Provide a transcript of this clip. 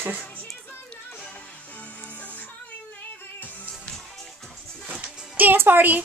Dance party!